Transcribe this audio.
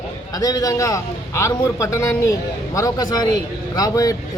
అదేవిధంగా ఆర్మూర్ పట్టణాన్ని మరొకసారి రాబోయే